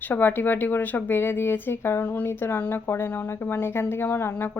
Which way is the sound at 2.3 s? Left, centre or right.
Left.